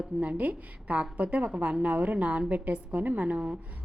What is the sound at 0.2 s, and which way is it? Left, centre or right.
A woman's voice, right.